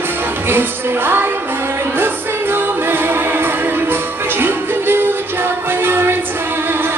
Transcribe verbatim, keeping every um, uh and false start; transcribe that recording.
You say I am man, we'll say no man, but you can do the job when you're in town.